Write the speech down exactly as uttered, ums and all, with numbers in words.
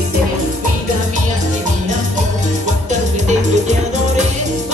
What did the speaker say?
Vida mía y mi amor, cuántas veces yo te adoré.